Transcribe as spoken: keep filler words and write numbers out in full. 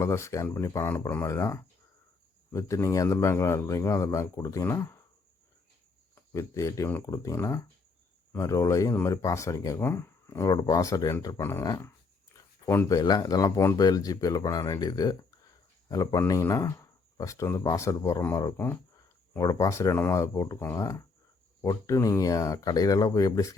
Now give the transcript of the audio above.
தான் ஸ்கேன் பண்ணி பணம் அனுப்புகிற மாதிரி தான். வித்து நீங்கள் எந்த பேங்க்கில் அனுப்புறீங்களோ அந்த பேங்க் கொடுத்தீங்கன்னா, வித் ஏடிஎம்னு கொடுத்தீங்கன்னா, இந்த மாதிரி ரோல் ஆகி இந்த மாதிரி பாஸ்வேர்டு கேட்கும். உங்களோட பாஸ்வேர்டு என்ட்ரு பண்ணுங்கள். ஃபோன்பேயில் இதெல்லாம் ஃபோன்பேயில் ஜிபேயில் பண்ண வேண்டியது. அதில் பண்ணிங்கன்னா ஃபஸ்ட்டு வந்து பாஸ்வேர்டு போடுற மாதிரி இருக்கும். உங்களோட பாஸ்வேர்டு என்னமோ அதை போட்டுக்கோங்க. போட்டு நீங்கள் கடையிலலாம் போய் எப்படி ஸ்கேன்.